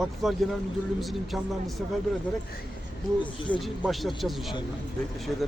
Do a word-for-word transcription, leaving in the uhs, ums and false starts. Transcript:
Vakıflar Genel Müdürlüğümüzün imkanlarını seferber ederek bu süreci başlatacağız inşallah. Şeyde.